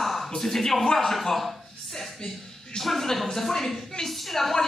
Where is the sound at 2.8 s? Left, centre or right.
Centre.